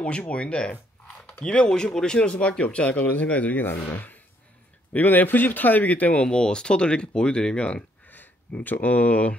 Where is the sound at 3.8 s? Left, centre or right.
Left.